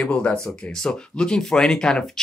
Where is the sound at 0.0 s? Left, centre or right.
Centre.